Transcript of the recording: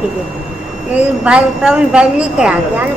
એ ભાઈ પ્રવીણભાઈ નીકળ્યા ત્યાં.